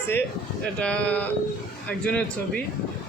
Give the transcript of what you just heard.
এটা একজনের ছবি।